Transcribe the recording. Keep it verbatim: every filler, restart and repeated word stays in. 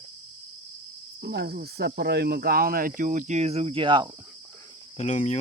မဆိုစပရိမကောင်းတဲ့အကျိုးကျေးဇူးကြောင့်ဘယ်လိုမျိုး။